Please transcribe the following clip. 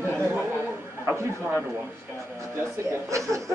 How can you draw underwater?